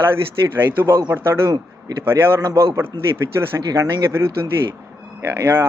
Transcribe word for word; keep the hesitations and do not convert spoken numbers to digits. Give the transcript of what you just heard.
తీస్తే ఇటు రైతు బాగుపడతాడు, ఇటు పర్యావరణం బాగుపడుతుంది, పిచ్చుల సంఖ్య గణనీయంగా పెరుగుతుంది.